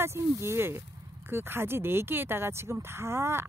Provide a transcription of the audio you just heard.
생길 그 가지 4개에다가 지금 다.